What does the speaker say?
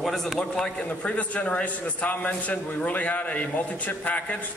What does it look like? In the previous generation, as Tom mentioned, we really had a multi-chip package.